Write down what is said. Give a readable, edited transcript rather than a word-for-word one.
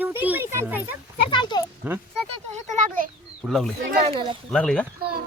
हं? लागले. कुठं लागले? लागले का?